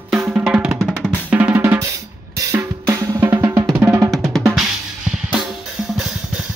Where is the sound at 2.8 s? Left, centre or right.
Right.